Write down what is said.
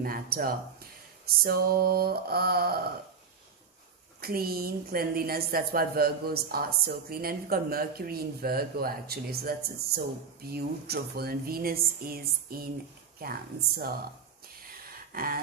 Matter. So cleanliness, that's why Virgos are so clean. And we've got Mercury in Virgo actually, so that's so beautiful. And Venus is in Cancer. And